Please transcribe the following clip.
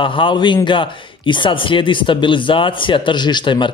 Halvinga i sad slijedi stabilizacija tržišta i.